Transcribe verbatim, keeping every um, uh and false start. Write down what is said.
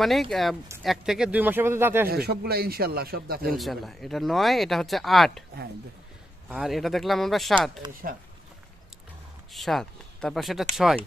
মানে এক থেকে দুই মাসের মধ্যে দাঁতে আসবে। সবগুলো ইনশাআল্লাহ, সব দাঁতে ইনশাআল্লাহ। এটা নয়, এটা হচ্ছে আট। হ্যাঁ, আর এটা দেখলাম আমরা সাত, সাত, তারপর সেটা ছয়।